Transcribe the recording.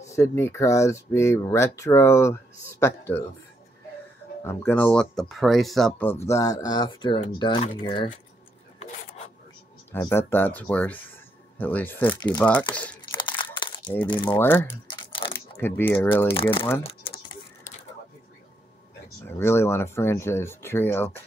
Sidney Crosby Retrospective. I'm going to look the price up of that after I'm done here. I bet that's worth at least 50 bucks. Maybe more. Could be a really good one. I really want a franchise trio.